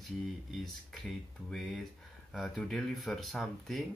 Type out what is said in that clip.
Is great way to deliver something.